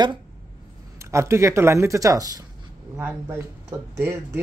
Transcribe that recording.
আর তুই কি একটা লাইন নিতে চাস? লাইন ভাই তো দে।